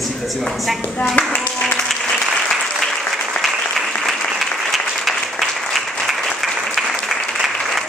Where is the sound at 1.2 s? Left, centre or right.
Left.